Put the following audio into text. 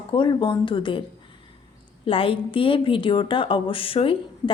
সকল বন্ধুদের লাইক দিয়ে ভিডিওটা অবশ্যই।